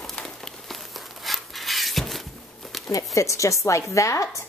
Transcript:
And it fits just like that.